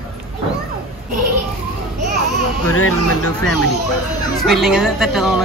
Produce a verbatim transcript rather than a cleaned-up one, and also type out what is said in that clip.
ഒരു element of family. Spelling തെറ്റാ.